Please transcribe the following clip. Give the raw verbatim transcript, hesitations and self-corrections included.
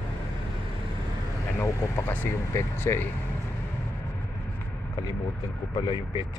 Ano ko pa kasi yung petsa eh. Kalimutan ko pala yung petsa.